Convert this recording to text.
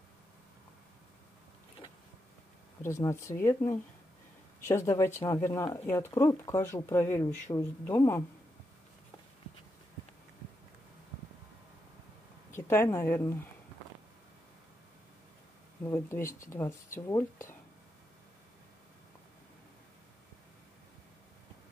Разноцветный. Сейчас давайте, наверное, я открою, покажу, проверю еще дома. Китай, наверное. 220 вольт.